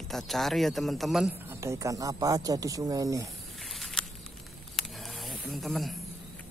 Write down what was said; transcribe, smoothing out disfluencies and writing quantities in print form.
Kita cari ya teman-teman, ada ikan apa aja di sungai ini. Nah ya teman-teman.